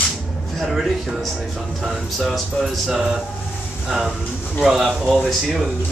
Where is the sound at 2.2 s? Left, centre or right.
Centre.